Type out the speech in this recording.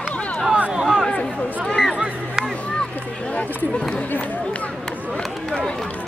Because he's allergic to.